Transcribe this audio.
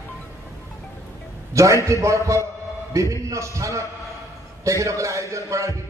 জয়ন্তী বৰ্ষ বিভিন্ন স্থানত তেখেতসকলে আয়োজন কৰাৰ।